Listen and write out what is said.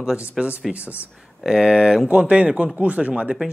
Das despesas fixas. Um container, quanto custa, Gilmar? Depende.